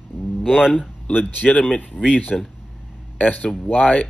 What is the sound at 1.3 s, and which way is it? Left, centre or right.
Speech, left.